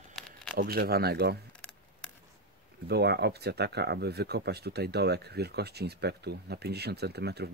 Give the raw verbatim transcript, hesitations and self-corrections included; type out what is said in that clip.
Ogrzewanego. Była opcja taka, aby wykopać tutaj dołek wielkości inspektu na pięćdziesiąt centymetrów.